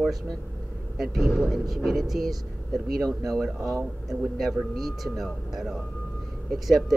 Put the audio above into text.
Enforcement and people in communities that we don't know at all and would never need to know at all, except that.